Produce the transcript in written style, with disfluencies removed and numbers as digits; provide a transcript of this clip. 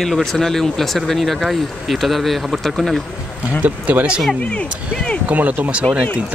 En lo personal es un placer venir acá y tratar de aportar con algo. ¿Te parece cómo lo tomas ahora en este instante?